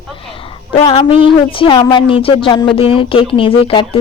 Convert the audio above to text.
তো আমি হচ্ছে আমার নিজের জন্মদিনের কেক নিজেই কাটতে।